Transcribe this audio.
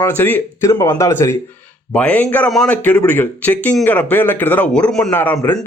சரி, திரும்ப வந்தாலும் சரி, பயங்கரமான கெடுபிடிகள். செக்கிங்கிற பேரில் கிட்டத்தட்ட 1 மணி நேரம் 2